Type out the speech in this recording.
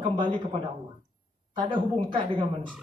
Kembali kepada Allah. Tak ada hubung kait dengan manusia.